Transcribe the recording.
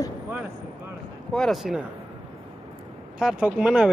Kuárasïni, kuárasïni. Kuárasïni. T'ári t'ókuni ma na.